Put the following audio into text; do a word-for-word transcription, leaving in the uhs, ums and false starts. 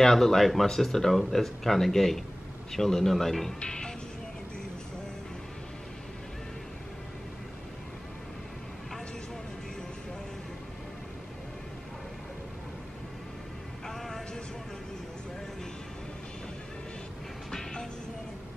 I look like my sister though. That's kind of gay. She don't look nothing like me.